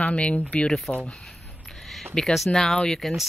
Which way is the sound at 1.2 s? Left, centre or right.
Centre.